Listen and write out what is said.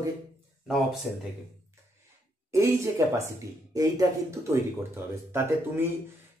না অপশন থেকে। এই যে ক্যাপাসিটি, এইটা কিন্তু তৈরি করতে হবে। তাতে তুমি